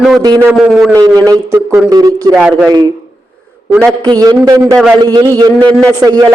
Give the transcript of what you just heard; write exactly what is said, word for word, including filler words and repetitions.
அனுதினமும் உன்னை நினைத்து கொண்டிருக்கிறார்கள். உனக்கு எந்தெந்த வழியில் என்னென்ன செய்யலாம்.